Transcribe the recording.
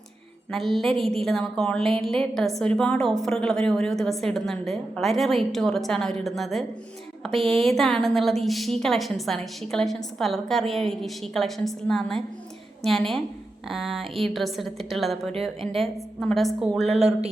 നല്ല രീതിയിൽ നമുക്ക് ഓൺലൈനിൽ ഡ്രസ്സ് ഒരുപാട് ഓഫറുകൾ അവർ ഓരോ ദിവസം ഇടുന്നുണ്ട്. വളരെ റേറ്റ് കുറച്ചാണ് അവരിടുന്നത്. അപ്പോൾ ഏതാണെന്നുള്ളത് ഇഷി കളക്ഷൻസാണ്. ഇഷി കളക്ഷൻസ് പലർക്കും അറിയാമായിരിക്കും. ഇഷി കളക്ഷൻസിൽ നിന്നാണ് ഞാൻ ഈ ഡ്രസ്സ് എടുത്തിട്ടുള്ളത്. അപ്പോൾ ഒരു എന്റെ നമ്മുടെ സ്കൂളിലുള്ള ഒരു